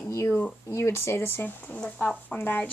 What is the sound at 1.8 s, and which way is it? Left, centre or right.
Speech, centre.